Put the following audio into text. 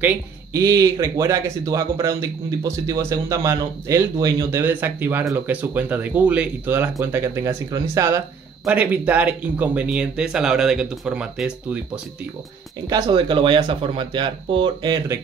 ¿Ok? Y recuerda que si tú vas a comprar un dispositivo de segunda mano, el dueño debe desactivar lo que es su cuenta de Google y todas las cuentas que tenga sincronizadas para evitar inconvenientes a la hora de que tú formatees tu dispositivo, en caso de que lo vayas a formatear por el.